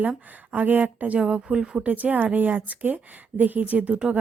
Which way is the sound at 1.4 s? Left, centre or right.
Centre.